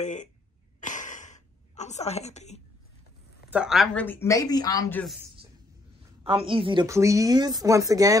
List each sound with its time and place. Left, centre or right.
0.0 s speech: left
0.7 s a sound: left
3.4 s speech: centre
6.2 s speech: centre